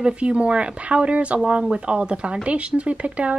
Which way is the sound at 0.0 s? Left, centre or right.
Right.